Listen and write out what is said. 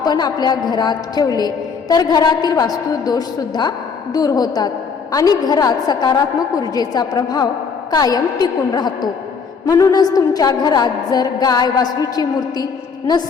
आपण आपल्या घरात ठेवले तर घरातील वास्तुदोषसुद्धा दूर होतात आणि घरात सकारात्मक ऊर्जेचा प्रभाव कायम टिकून राहतो. म्हणूनच तुमच्या घरात जर गाय वासरूची मूर्ती नसेल.